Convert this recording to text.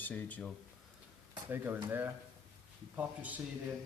Seeds, they go in there. You pop your seed in.